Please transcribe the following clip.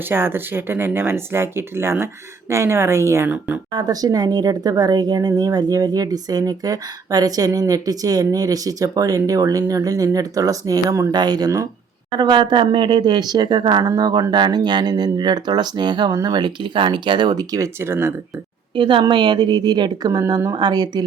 പക്ഷേ ആദർശേട്ടൻ എന്നെ മനസ്സിലാക്കിയിട്ടില്ല എന്ന് നയന പറയുകയാണ്. ആദർശ് നയനയുടെ അടുത്ത് പറയുകയാണ്, നീ വലിയ വലിയ ഡിസൈനൊക്കെ വരച്ച് എന്നെ ഞെട്ടിച്ച് എന്നെ രക്ഷിച്ചപ്പോൾ എന്റെ ഉള്ളിനുള്ളിൽ നിന്റെ അടുത്തുള്ള സ്നേഹമുണ്ടായിരുന്നു. മറുഭാഗത്ത് അമ്മയുടെ ദേഷ്യമൊക്കെ കാണുന്നത് കൊണ്ടാണ് ഞാൻ നിന്റെ അടുത്തുള്ള സ്നേഹമൊന്നും വെളിക്കിൽ കാണിക്കാതെ ഒതുക്കി വെച്ചിരുന്നത്. ഇത് അമ്മ ഏത് രീതിയിൽ എടുക്കുമെന്നൊന്നും അറിയത്തില്ല.